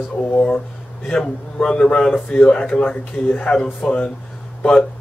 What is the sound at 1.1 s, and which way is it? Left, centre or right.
A man's voice, left.